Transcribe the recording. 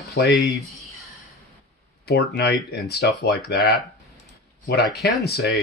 Play Fortnite and stuff like that. What I can say